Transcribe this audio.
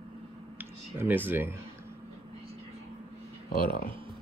Let me see. Hold on.